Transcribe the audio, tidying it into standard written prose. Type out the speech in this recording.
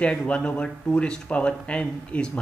That 1 over 2 raised to power n is